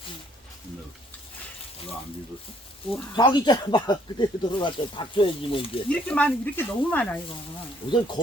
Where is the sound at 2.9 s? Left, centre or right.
Centre.